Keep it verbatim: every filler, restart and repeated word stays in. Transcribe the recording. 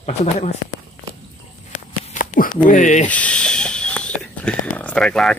Langsung tarik, Mas. Wih. Strike lagi.